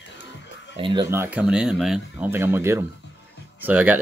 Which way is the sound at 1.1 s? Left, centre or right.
Centre.